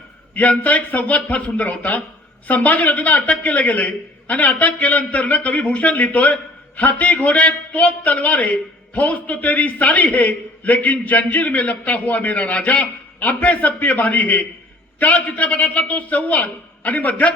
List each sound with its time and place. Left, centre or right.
0.6 s a man's voice: left